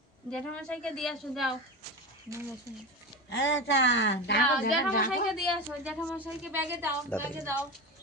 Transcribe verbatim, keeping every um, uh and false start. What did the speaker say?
জ্যাঠামশাইকে দিয়ে আসো, যাও। জ্যাঠামশাইকে দিয়ে আসো, জ্যাঠামশাইকে ব্যাগে দাও, ব্যাগে দাও।